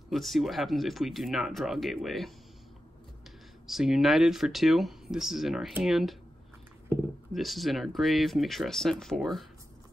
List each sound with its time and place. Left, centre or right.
0.1 s speech: centre
3.6 s speech: centre